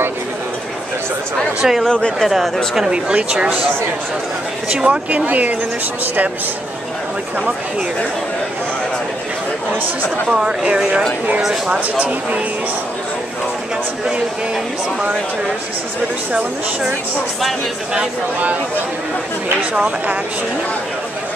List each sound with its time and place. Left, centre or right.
1.6 s speech: centre
1.9 s speech: centre
2.1 s speech: centre
2.7 s speech: centre
4.7 s speech: centre
5.1 s speech: right
10.3 s speech: centre
11.7 s speech: right
19.7 s speech: centre